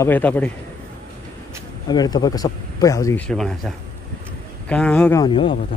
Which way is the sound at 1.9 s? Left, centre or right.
Centre.